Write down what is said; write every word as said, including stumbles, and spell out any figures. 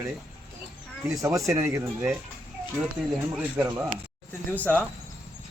ಇಲ್ಲಿ ಸಮಸ್ಯೆ ಏನಾಗಿದೆ ಅಂದರೆ, ಇವತ್ತು ಇಲ್ಲಿ ಹೆಣ್ಮಕ್ಳು ಇದ್ದಾರಲ್ಲ. ಇವತ್ತಿನ ದಿವಸ.